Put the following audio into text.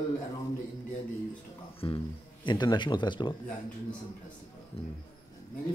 Around India they used to come. International festival? Yeah, international festival. And many